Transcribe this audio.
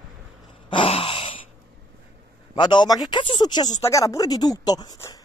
Ah. Madonna, ma che cazzo è successo sta gara? Pure di tutto.